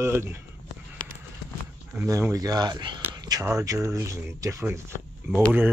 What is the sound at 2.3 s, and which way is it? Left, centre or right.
Speech, right.